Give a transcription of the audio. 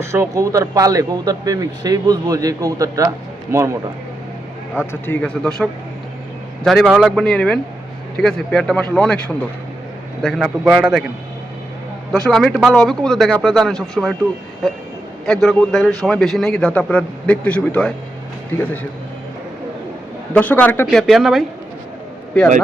কবুতর পালে, কবুতর প্রেমিক সেই বুঝবো যে কবুতরটা মর্মটা। আচ্ছা ঠিক আছে দর্শক, যারই ভালো লাগবে নিয়ে নেবেন, ঠিক আছে। পেয়ারটা মাশাআল্লাহ অনেক সুন্দর, দেখেন আপনি গলাটা দেখেন। দর্শক আমি একটু ভালোভাবে কবুতর দেখেন, আপনারা জানেন সবসময় একটু এক জোড়া কবুতর দেখলে সময় বেশি নেই, যাতে আপনারা দেখতে সুবিধা হয়, ঠিক আছে। সে দর্শক আরেকটা পেয়ার না ভাই? পেয়ার।